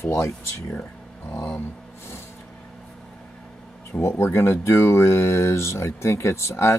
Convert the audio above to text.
Lights here. So what we're going to do is, I think it's